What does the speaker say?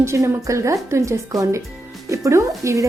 చిన్న ముక్కలుగా తుంచేసుకోండి. ఇప్పుడు ఈ విధంగా.